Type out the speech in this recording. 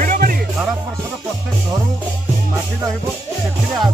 ଭାରତବର୍ଷର ପ୍ରତ୍ୟେକ ଘରୁ ମାଟି ରହିବ, ସେଥିରେ।